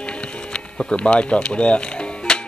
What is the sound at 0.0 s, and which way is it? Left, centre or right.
Music, left.